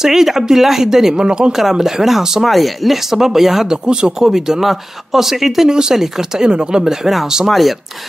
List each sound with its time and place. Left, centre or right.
0.0 s speech: centre
1.5 s speech: centre
2.4 s speech: centre
3.7 s speech: centre
4.2 s speech: centre
5.7 s speech: centre
6.5 s speech: right
6.8 s speech: centre